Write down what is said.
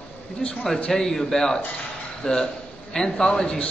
I just want to tell you about the anthology.